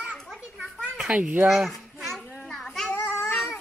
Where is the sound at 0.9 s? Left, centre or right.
Centre.